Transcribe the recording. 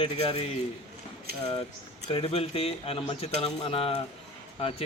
రెడ్డి గారి క్రెడిబిలిటీ, ఆయన మంచితనం, ఆయన.